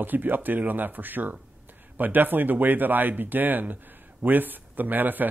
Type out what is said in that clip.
I'll keep you updated on that for sure. But definitely the way that I began with the Manifest.